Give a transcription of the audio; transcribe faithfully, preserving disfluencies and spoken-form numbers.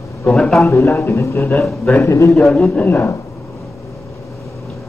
Còn cái tâm vị lai thì nó chưa đến. Vậy thì bây giờ như thế nào?